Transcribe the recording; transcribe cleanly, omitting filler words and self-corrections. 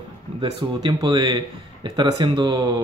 De su tiempo de estar haciendo